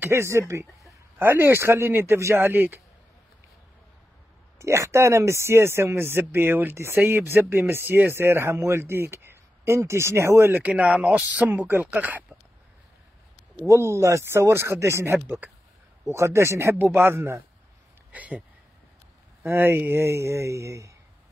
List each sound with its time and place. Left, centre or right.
0.0 s speech: right
1.1 s speech: right
4.6 s speech: right
10.5 s speech: centre
13.7 s speech: right
15.2 s speech: right
18.1 s speech: right
19.4 s speech: right